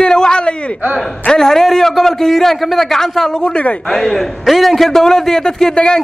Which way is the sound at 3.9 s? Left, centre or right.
Centre.